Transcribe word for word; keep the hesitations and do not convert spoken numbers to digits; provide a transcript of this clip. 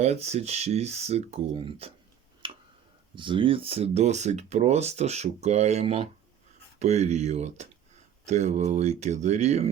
двадцять шість секунд. Звідси досить просто шукаємо період. Т велике дорівнює.